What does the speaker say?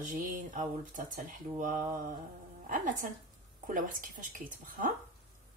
الطاجين أو البطاطا الحلوة، عامة كل واحد كيفاش كيطبخها.